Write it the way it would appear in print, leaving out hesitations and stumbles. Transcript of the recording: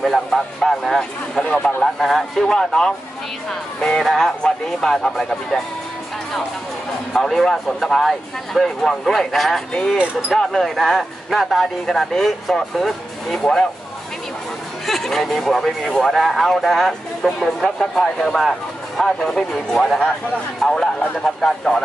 ไม่ลังบ้างนะฮะเขาเรียกว่าบางรักนะฮะชื่อว่าน้อง นี่ค่ะ เมย์นะฮะวันนี้มาทำอะไรกับพี่แจ็ค การเจาะกระ เขาเรียกว่าสนตะพายด้วยห่วงด้วยนะฮะนี่สุดยอดเลยนะฮะหน้าตาดีขนาดนี้โสดหรือมีผัวแล้ว ไม่มีผัว ไม่มีผัวไม่มีผัวนะฮะเอานะฮะหนุ่มๆครับทักทายเธอมา ถ้าเธอไม่มีผัวนะฮะเอาละเราจะทำการเจาะ